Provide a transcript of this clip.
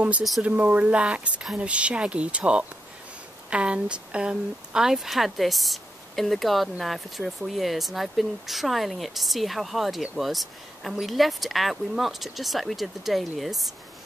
Forms this sort of more relaxed, kind of shaggy top. And I've had this in the garden now for 3 or 4 years, and I've been trialling it to see how hardy it was. And we left it out, we mulched it just like we did the dahlias.